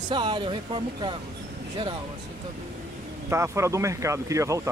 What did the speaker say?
Essa área, eu reformo carros, em geral, assim também. Tá fora do mercado, queria voltar.